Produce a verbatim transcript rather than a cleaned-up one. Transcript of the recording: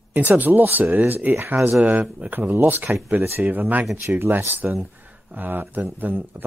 In terms of losses, it has a, a kind of a loss capability of a magnitude less than, uh, than, than